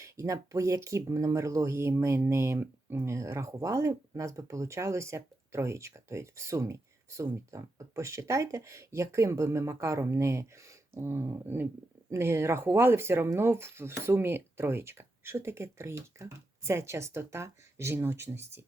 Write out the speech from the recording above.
І по якій б нумерології ми не рахували, у нас би получалося троєчка, тобто в сумі там, от посчитайте, яким би ми макаром не рахували, все одно в сумі троєчка. Що таке трійка? Це частота жіночності.